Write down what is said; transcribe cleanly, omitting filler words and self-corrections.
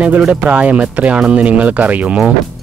ആനകളുടെ പ്രായം എത്രയാണെന്ന് നിങ്ങൾക്കറിയുമോ?